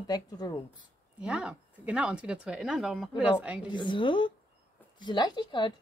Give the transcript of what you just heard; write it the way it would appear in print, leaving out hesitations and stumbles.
Back to the roots. Ja, genau, uns wieder zu erinnern, warum machen wir das eigentlich? Diese Leichtigkeit.